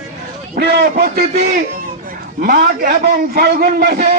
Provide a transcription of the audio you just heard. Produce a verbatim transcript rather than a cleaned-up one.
প্রিয় উপস্থিতি, মাঘ এবং ফাল্গুন মাসে।